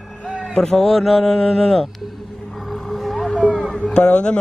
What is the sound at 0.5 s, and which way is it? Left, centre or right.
A man's voice, centre.